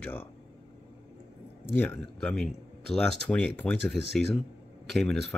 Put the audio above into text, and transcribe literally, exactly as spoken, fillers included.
Jaw. Yeah, I mean, the last twenty-eight points of his season came in his final.